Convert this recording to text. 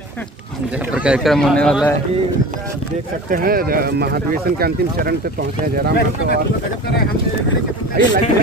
जहाँ पर कार्यक्रम होने वाला है। देख सकते हैं महाधिवेशन के अंतिम चरण पे पहुंचे हैं जयराम महतो। और।